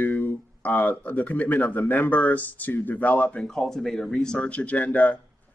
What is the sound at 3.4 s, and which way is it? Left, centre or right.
Speech, centre.